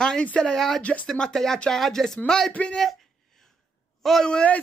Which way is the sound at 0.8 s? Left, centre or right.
Left.